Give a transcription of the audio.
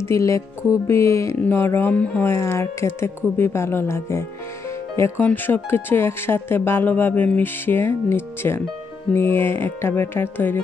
দিলে খুবই নরম হয় আর খেতে খুবই ভালো লাগে। এখন সব কিছু একসাথে ভালোভাবে মিশিয়ে নিচ্ছেন, নিয়ে একটা ব্যাটার তৈরি।